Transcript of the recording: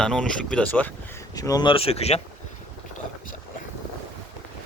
Tane 13'lük vidası var. Şimdi onları sökeceğim. Tut abi sen bunu.